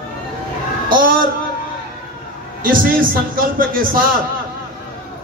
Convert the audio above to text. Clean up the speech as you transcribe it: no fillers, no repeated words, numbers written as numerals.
और इसी संकल्प के साथ।